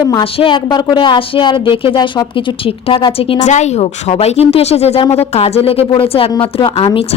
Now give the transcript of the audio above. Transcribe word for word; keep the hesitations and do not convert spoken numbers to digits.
মাসে একবার করে আসে আর দেখে যায় সবকিছু ঠিকঠাক আছে কিনা। যাই হোক, সবাই কিন্তু এসে যে যার মতো কাজে লেগে পড়েছে, একমাত্র আমি।